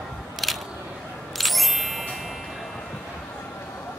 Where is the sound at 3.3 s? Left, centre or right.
Left.